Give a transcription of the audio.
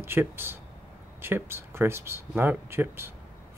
Chips, crisps, no, chips.